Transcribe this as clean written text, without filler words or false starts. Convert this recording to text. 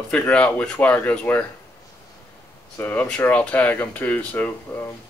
figure out which wire goes where. So I'm sure I'll tag them too, so.